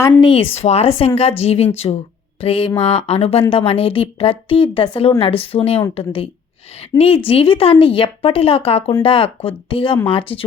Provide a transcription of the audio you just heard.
దాన్ని స్వారస్యంగా జీవించు. ప్రేమ, అనుబంధం అనేది ప్రతి దశలో నడుస్తూనే ఉంటుంది. నీ జీవితాన్ని ఎప్పటిలా కాకుండా కొద్దిగా మార్చి.